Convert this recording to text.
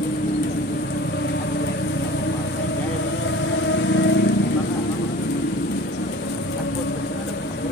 (no speech)